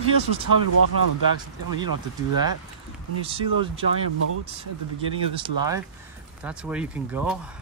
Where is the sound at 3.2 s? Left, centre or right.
Centre.